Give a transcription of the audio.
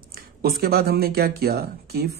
उसके बाद हमने क्या किया कि